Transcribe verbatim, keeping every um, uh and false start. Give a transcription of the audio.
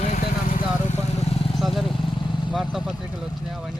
ఏవైతే నా మీద ఆరోపణలు సదరు వార్తాపత్రికలు వచ్చినాయో అవన్నీ.